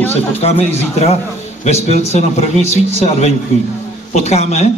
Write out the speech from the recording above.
Se potkáme i zítra ve Spilce na první svíčce adventní. Potkáme?